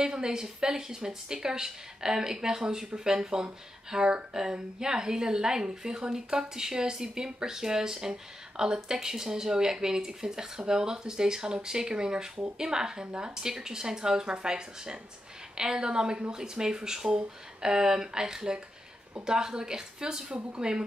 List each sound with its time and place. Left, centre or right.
0.0 s a woman's voice: centre